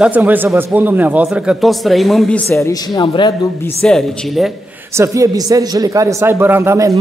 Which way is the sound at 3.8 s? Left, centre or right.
Centre.